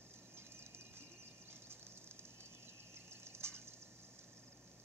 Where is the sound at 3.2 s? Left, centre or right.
Right.